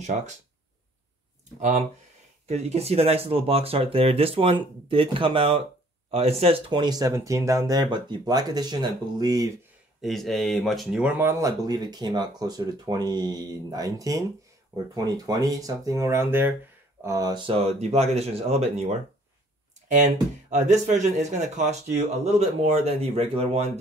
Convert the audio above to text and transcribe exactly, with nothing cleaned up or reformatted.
Shokz. Um, you can see the nice little box art there. This one did come out, uh, it says twenty seventeen down there, but the black edition, I believe, is a much newer model. I believe it came out closer to twenty nineteen or twenty twenty, something around there. Uh, so the black edition is a little bit newer. And uh, this version is gonna cost you a little bit more than the regular one.